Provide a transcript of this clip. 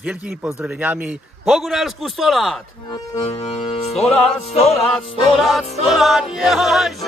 Wielkimi pozdrowieniami po góralsku 100 lat! 100 lat, 100 lat, 100 lat, 100 lat, niechaj.